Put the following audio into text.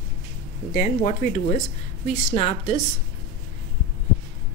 Then what we do is we snap this.